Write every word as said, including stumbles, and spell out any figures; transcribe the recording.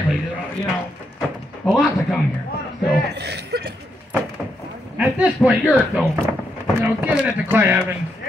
You know, a lot to come here. So, at this point, Europe, though, you know, giving it to Clay Evans.